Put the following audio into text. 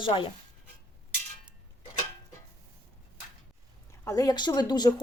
Але якщо ви дуже